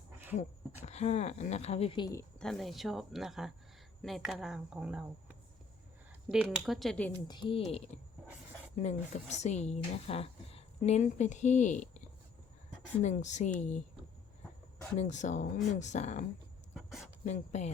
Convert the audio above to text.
6 5 นะคะพี่ๆท่านใดชอบนะคะ ในตารางของเรา เด่นก็จะเด่นที่ 1 กับ 4 นะคะ เน้นไปที่ 1 4 1 2 1 3 1 8